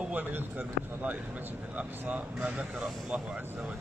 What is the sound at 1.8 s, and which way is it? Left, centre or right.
Speech, right.